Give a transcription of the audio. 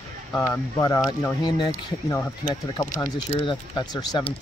But you know, he and Nick, you know, have connected a couple times this year. That's their seventh